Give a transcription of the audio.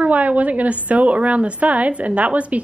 Why I wasn't gonna sew around the sides, and that was because